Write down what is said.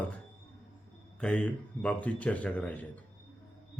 काही बाबतीत चर्चा करायची आहे.